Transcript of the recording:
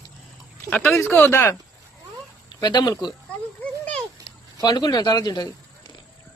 అక్క తీసుకోవద్దా? పెద్దమ్మలకు పండుకుంటాను, తర్వాత తింటది.